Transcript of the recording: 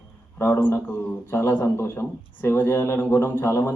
రావడం నాకు చాలా సంతోషం. సేవ చేయాలనే గుణం చాలామంది.